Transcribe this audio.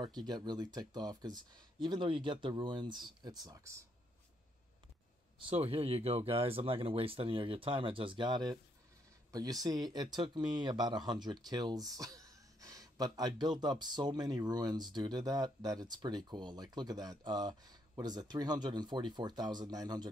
You get really ticked off because even though you get the runes, it sucks. So here you go, guys. I'm not going to waste any of your time. I just got it. But you see, it took me about 100 kills. But I built up so many runes due to that that it's pretty cool. Like, look at that. What is it? 344,900.